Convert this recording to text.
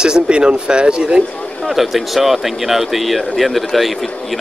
Isn't being unfair, do you think? I don't think so. I think, you know, at the end of the day, if you